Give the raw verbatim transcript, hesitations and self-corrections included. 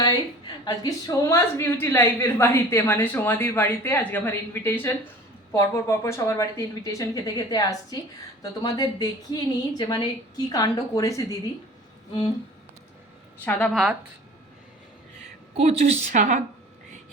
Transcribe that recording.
Life. আজকে Soma's beauty লাইফের বাড়িতে, মানে সোমাদির বাড়িতে আজকে আমার ইনভিটেশন। পরপর পরপর সবার বাড়িতে ইনভিটেশন খেতে খেতে আসছি। তো তোমাদের দেখিয়ে নিই যে মানে কি কাণ্ড করেছে দিদি। উম, সাদা ভাত, কচুর শাক।